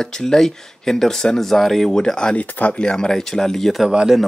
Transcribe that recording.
ላይ ሄንደርሰን ዛሬ ወደ አልኢትፋቅ ሊያመራ ይችላል እየተባለ ነው።